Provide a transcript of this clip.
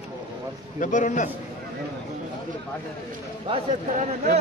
దగ్గరున్నా.